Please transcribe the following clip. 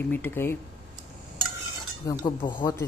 मिट गए। हमको बहुत।